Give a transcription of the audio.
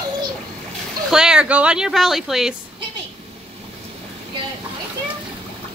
Claire, go on your belly, please. Hit me. You got it?